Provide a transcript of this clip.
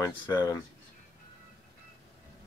7.